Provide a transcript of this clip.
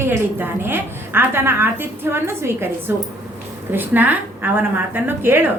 ಹೇಳಿದ್ದಾನೆ, ಆತನ ಆತಿಥ್ಯವನ್ನು ಸ್ವೀಕರಿಸು. ಕೃಷ್ಣ, ಅವನ ಮಾತನ್ನು ಕೇಳು.